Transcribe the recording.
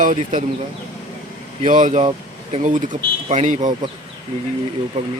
दिसता तुमकां यो जावप तांकां उदक पाणी पावपाक येवपाक?